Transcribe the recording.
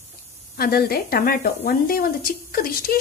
ಅದಲ್ಲದೆ ಟೊಮ್ಯಾಟೊ ಒಂದೇ ಒಂದು ಚಿಕ್ಕದು ಇಷ್ಟೇ.